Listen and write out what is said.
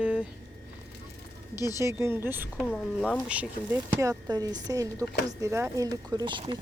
Gece gündüz kullanılan bu şekilde, fiyatları ise 59 lira 50 kuruş bir.